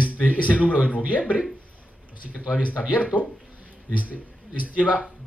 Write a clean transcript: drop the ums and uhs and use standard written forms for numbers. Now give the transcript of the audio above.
Es el número de noviembre, así que todavía está abierto. Les lleva